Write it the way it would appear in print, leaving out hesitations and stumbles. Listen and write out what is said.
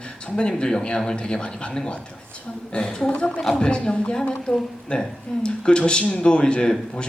선배님들 영향을 되게 많이 받는 것 같아요. 그렇죠. 네. 좋은 선배님이랑 연기하면 또 네. 그 저신도 이제 보시면.